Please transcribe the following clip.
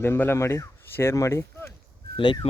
ಬೆಂಬಲ ಮಾಡಿ, ಶೇರ್ ಮಾಡಿ, ಲೈಕ್.